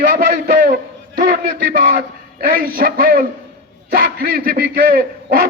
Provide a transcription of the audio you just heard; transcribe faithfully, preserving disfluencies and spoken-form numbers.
অবৈধ দুর্নীতিবাজ এই সকল চাকরিজীবীকে।